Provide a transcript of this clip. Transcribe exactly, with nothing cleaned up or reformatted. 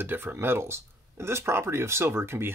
The different metals. This property of silver can be